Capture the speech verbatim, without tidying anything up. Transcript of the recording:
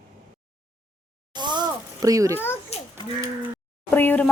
Priyoor. Priyoor.